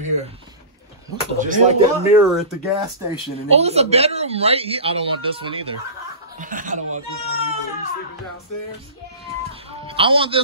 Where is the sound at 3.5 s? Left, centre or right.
Centre.